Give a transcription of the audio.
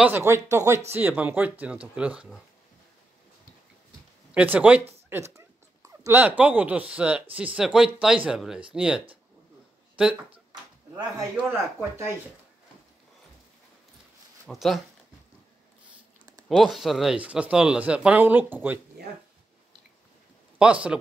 Lase kott, too kott siia, paneme kotti natuke lõhna. Et see kott, et lähed kogudusse, siis see kott haiseb reis, nii et. Raha ei ole, kott haiseb. Oota. Oh sa raisk, las ta olla, see, pane lukku kott. Jah. Paas sulle.